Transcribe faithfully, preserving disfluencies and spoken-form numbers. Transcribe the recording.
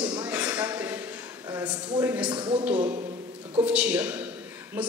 Має стати створення сквоту «Ковчег». Ми